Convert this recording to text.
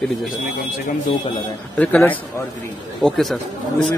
इसमें कम से कम दो कलर है, अरे कलर्स और green. Okay sir.